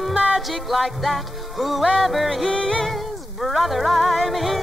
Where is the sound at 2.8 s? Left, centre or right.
Centre.